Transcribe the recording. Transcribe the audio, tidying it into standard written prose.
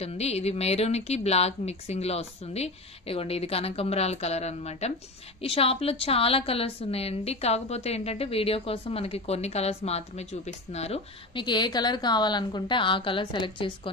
ఉంది. ఇది మెరూన్ కి బ్లాక్ మిక్సింగ్ లో వస్తుంది. ఇదిగోండి, ఇది కనకంబరాల కలర్ అన్నమాట. ఈ షాప్ లో చాలా కలర్స్ ఉన్నాయండి. కాకపోతే ఏంటంటే వీడియో కోసం మనకి కొన్ని కలర్స్ మాత్రమే చూపిస్తున్నారు. మీకు ఏ కలర్ కావాలనుకుంటే ఆ కలర్ సెలెక్ట్ చేసుకొని.